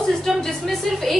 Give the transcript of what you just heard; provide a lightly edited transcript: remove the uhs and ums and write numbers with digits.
system जिसमें सिर्फ एक